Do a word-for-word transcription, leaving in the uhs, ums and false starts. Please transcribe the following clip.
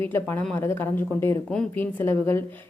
வீட்டில் பணம் மாறது கரைஞ்சு கொண்டே இருக்கும். வீண் செலவுகள்.